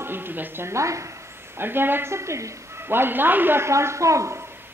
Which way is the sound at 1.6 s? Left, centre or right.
Right.